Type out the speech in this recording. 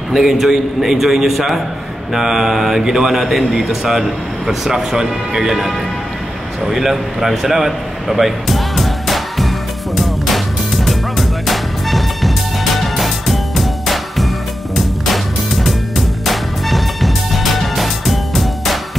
Nag-enjoy nyo siya na ginawa natin dito sa construction area natin. So yun lang. Maraming salamat. Bye-bye.